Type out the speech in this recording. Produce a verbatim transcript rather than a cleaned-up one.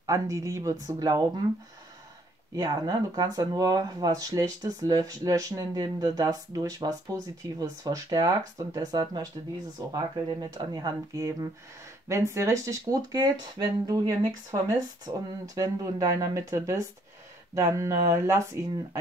An die Liebe zu glauben. Ja, ne, du kannst ja nur was Schlechtes löschen, indem du das durch was Positives verstärkst. Und deshalb möchte dieses Orakel dir mit an die Hand geben. Wenn es dir richtig gut geht, wenn du hier nichts vermisst und wenn du in deiner Mitte bist, dann äh, lass ihn.